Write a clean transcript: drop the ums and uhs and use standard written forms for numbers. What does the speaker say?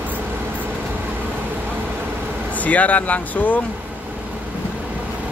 Siaran langsung.